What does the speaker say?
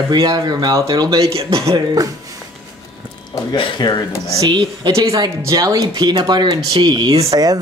Breathe out of your mouth, it'll make it better. Oh, we got carrot in there. See? It tastes like jelly, peanut butter, and cheese. And